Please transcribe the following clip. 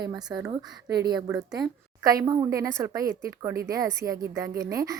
ಕೈಮಾ ಸಾರು ರೆಡಿಯಾಗಿಬಿಡುತ್ತೆ. ಕೈಮಾ ಉಂಡೆನ ಸ್ವಲ್ಪ ಎತ್ತಿಟ್ಕೊಂಡಿದ್ದೆ ಹಸಿಯಾಗಿದ್ದಾಗೇ.